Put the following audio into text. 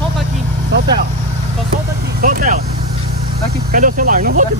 Solta aqui. Solta ela. Só solta aqui. Solta ela. Tá aqui. Cadê o celular? Não vou te